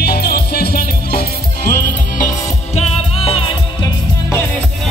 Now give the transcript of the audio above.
Se salió, montando su caballo, cantando ese.